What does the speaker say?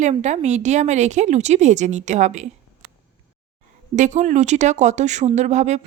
ফ্লেমটা মিডিয়ামে রেখে লুচি ভেজে নিতে হবে। দেখুন লুচিটা কত সুন্দরভাবে